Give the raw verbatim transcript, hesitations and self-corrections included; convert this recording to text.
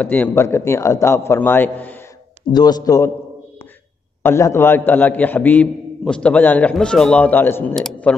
बरकतें अता फ़रमाए। दोस्तों, अल्लाह तबारक तआला के हबीब मुस्तफ़ा जान रहमत सल्लल्लाहु अलैहि वसल्लम ने।